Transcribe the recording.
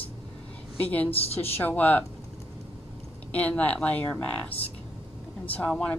Begins to show up in that layer mask. And so I want to